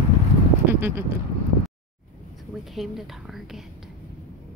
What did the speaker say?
So we came to Target.